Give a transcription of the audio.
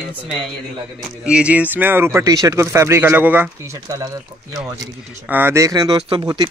Jeans में ये देखो, ये जीन्स में और ऊपर टी शर्ट का तो फैब्रिक अलग होगा। टी शर्ट का अलग है, ये हौजरी की टी शर्ट। देख रहे हैं दोस्तों, बहुत ही।